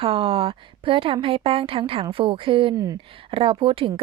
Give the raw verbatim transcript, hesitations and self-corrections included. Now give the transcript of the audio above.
คอ เพื่อทำให้แป้งทั้งถังฟูขึ้น เราพูดถึง